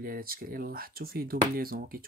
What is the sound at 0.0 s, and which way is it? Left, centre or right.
Speech, right.